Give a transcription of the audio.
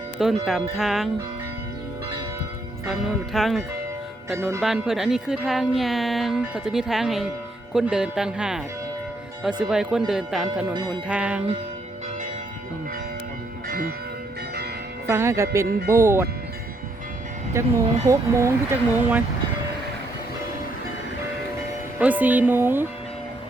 ต้นตามทาง ฝั่งโน้นทาง ถนนบ้านเพิ่นอันนี้คือทางยาง เขาจะมีทางให้คนเดินต่างหาก เขาสิไว้คนเดินตามถนนหนทาง ฝั่งนั้นก็เป็นโบสถ์ จักโมง6 โมงที่จักโมงวะ โอ้4 โมง.